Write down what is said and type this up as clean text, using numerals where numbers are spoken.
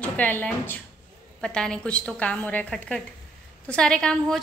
चुका है लंच, पता नहीं कुछ तो काम हो रहा है खटखट, तो सारे काम हो।